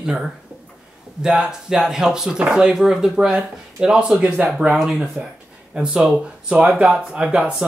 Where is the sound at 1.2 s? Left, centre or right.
Centre.